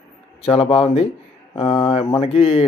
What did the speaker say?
చాలా బాగుంది. మనకి.